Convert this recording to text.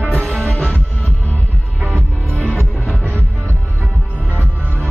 (no speech)